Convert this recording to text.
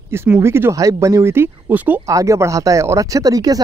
इस मूवी की जो हाइप बनी हुई थी उसको आगे बढ़ाता है और अच्छे तरीके से।